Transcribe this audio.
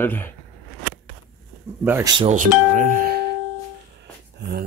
Back sills mounted. And